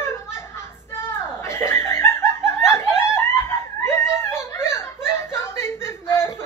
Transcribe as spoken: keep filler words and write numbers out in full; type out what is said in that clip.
Like hot stuff. Get you some milk. Please come fix this man.